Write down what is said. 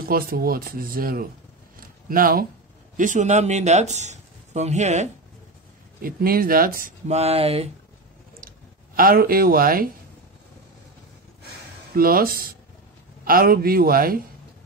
Equals to what? 0. Now this will now mean that from here, it means that my RAY plus RBY.